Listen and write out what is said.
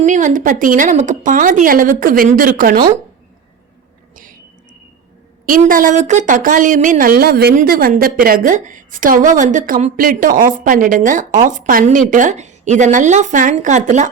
வந்து பார்த்தீங்கன்னா நமக்கு பாதி அளவுக்கு வெந்திருக்கணும். இந்த அளவுக்கு தக்காளியுமே நல்லா வெந்து வந்த பிறகு ஸ்டவ்வை வந்து கம்ப்ளீட்டாக ஆஃப் பண்ணிடுங்க. ஆஃப் பண்ணிட்டு இதை நல்லா ஃபேன் காற்றுல